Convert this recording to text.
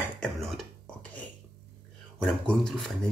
I am not okay. When I'm going through financial